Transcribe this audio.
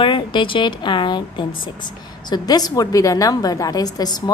Digit and then 6. So this would be the number that is the smallest.